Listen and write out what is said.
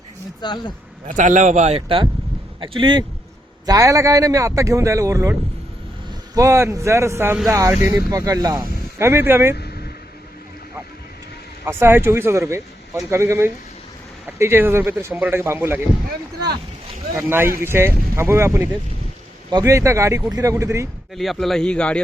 चालला बाबा एकटा. ॲक्च्युली जायला काय ना, मी आता घेऊन जायला ओव्हरलोड, पण जर समजा आरटीने पकडला, कमीत कमी असं आहे 24,000 रुपये, पण कमी कमी 48,000 रुपये तर 100% बांबू लागेल. तर नाही, विषय थांबवूया आपण इथेच. बघूया इथं गाडी कुठली ना कुठेतरी आपल्याला ही गाडी.